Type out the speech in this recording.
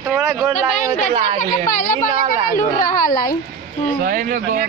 तोरा गोर लागे तो लागले। पहले पहले लूट रहा है। सही में गोर।